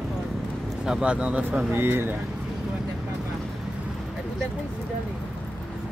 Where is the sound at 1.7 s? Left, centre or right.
Right.